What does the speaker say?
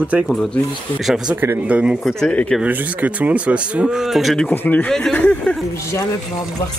Bouteille qu'on doit déguster. J'ai l'impression qu'elle est de mon côté et qu'elle veut juste que tout le monde soit saoul pour que j'ai du contenu. Je vais jamais pouvoir boire.